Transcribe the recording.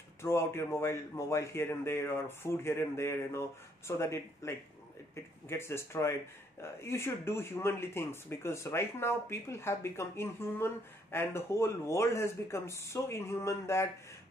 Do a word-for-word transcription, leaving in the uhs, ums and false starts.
throw out your mobile mobile here and there or food here and there, you know, so that it like it, it gets destroyed. Uh, you should do humanly things, because right now people have become inhuman and the whole world has become so inhuman that